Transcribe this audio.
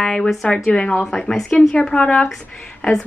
I would start doing all of like my skincare products as